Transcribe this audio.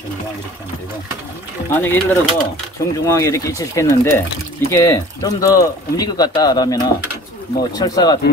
정중앙 이렇게 하면 되고, 만약에 예를 들어서 정중앙에 이렇게 위치시켰는데 이게 좀 더 움직일 것 같다라면은 뭐 철사 같은.